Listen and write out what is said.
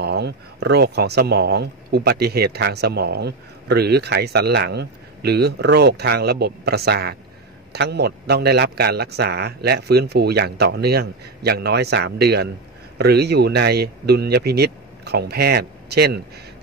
อง โรคของสมอง อุบัติเหตุทางสมอง หรือไขสันหลัง หรือโรคทางระบบประสาท ทั้งหมดต้องได้รับการรักษาและฟื้นฟูอย่างต่อเนื่องอย่างน้อย 3 เดือน หรืออยู่ในดุลยพินิจของแพทย์ เช่น